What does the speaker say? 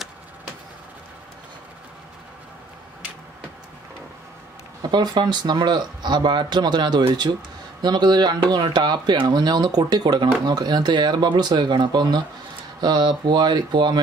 അപ്പോൾ ഫ്രണ്ട്സ്, നമ്മൾ ആ ബാറ്ററി മൊത്തം അതിനകത്ത് ഒഴിച്ചു. നമുക്കിത് 2-3 ടാപ്പ് ചെയ്യണം. ഞാൻ ഒന്ന് കൊട്ടി കൊടുക്കണം. നമുക്ക് ഇതിനകത്ത് എയർ ബബിൾസ് ഒക്കെ കാണാം. അപ്പോൾ ഒന്ന് പോവാൻ.